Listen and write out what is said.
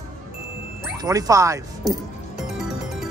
25.